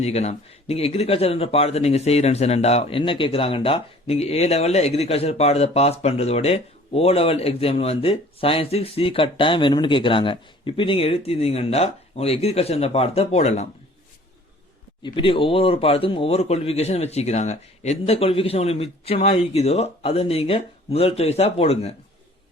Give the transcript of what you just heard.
செஞ்சுக்கலாம். நீங்கள் அக்ரிகல்ச்சர்ன்ற பாடத்தை நீங்கள் செய்கிறேன்னு சொன்னா என்ன கேட்குறாங்கண்டா, நீங்கள் ஏ லெவலில் அக்ரிகல்ச்சர் பாடத்தை பாஸ் பண்ணுறதோட ஓ லெவல் எக்ஸாமில் வந்து சயின்ஸுக்கு சி கட்டாயம் வேணும்னு கேட்குறாங்க. இப்போ நீங்கள் எழுத்திருந்தீங்கன்னா உங்களுக்கு அக்ரிகல்ச்சர்ன்ற பாடத்தை போடலாம். இப்படி ஒவ்வொரு பாடத்துக்கும் ஒவ்வொரு குவாலிஃபிகேஷன் வச்சுக்கிறாங்க. எந்த குவாலிஃபிகேஷன் உங்களுக்கு மிச்சமாக இருக்குதோ அதை நீங்கள் முதல் சாய்ஸாக போடுங்க.